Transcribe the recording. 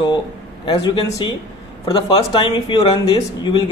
So as you can see, for the first time if you run this, you will